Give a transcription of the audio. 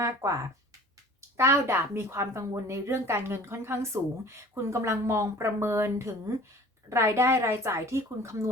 ากกว่า 9 ดาบมีความกังวลในเรื่องการเงินค่อนข้างสูง คุณกำลังมองประเมินถึง รายได้รายจ่ายที่คุณคำนวณ